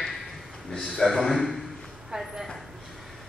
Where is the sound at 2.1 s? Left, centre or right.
Right.